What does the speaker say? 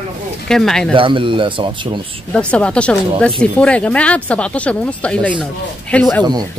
كام معانا؟ ده عامل 17 ونص. ده ب 17 ونص. ده السيفورا يا جماعة ب 17 ونص ايلاينر، حلو قوي.